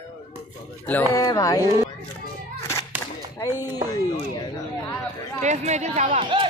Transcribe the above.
लो। अरे भाई। टेस्ट में शाबाश।